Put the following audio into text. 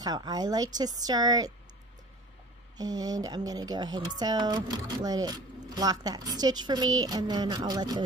How I like to start. And I'm going to go ahead and sew, let it lock that stitch for me, and then I'll let those